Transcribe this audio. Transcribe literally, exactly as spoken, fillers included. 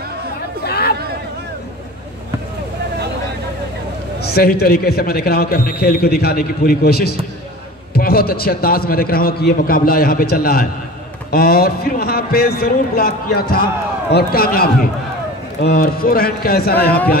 सही तरीके से मैं देख रहा हूं कि अपने खेल को दिखाने की पूरी कोशिश, बहुत अच्छे अंदाज में देख रहा हूं कि ये मुकाबला यहाँ पे चल रहा है। और फिर वहां पे जरूर ब्लॉक किया था और कामयाब हुए और फोर हैंड का इशारा यहाँ पे।